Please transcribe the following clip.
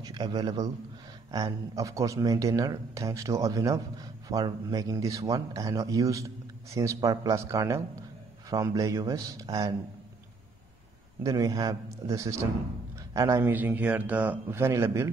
Available, and of course maintainer, thanks to Abhinav for making this one, and used Cinspar Plus kernel from BlazeOS. And then we have the system, and I'm using here the vanilla build.